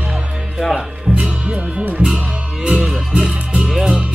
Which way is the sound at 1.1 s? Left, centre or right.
Right.